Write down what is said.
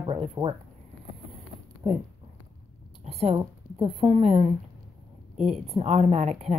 Up early for work. But so the full moon, it's an automatic connection.